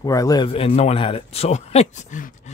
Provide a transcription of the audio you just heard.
where I live, and no one had it. So I